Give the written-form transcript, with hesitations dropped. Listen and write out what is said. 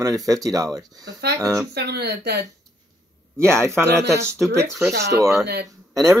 $750. The fact that you found it at that... Yeah, I found it at that stupid thrift store. And every